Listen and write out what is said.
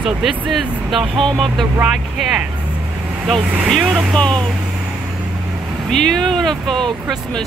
So this is the home of the Rockettes. Those beautiful, beautiful Christmas